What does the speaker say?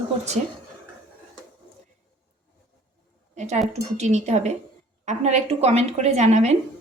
করছে, এটা একটু ফুটিয়ে নিতে হবে। আপনারা একটু কমেন্ট করে জানাবেন।